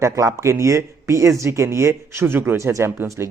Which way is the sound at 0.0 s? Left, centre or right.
Right.